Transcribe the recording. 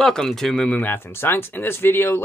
Welcome to MooMoo Math and Science. In this video,